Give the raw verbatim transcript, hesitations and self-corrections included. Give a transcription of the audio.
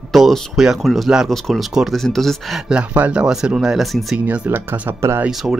Todos juegan con los largos, con los cortes, entonces la falda va a ser una de las insignias de la casa Prada y sobre